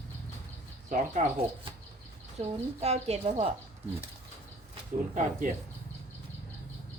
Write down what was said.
296 097บ่พ่อ 097